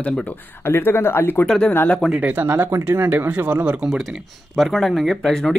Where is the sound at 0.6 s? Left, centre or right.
Left.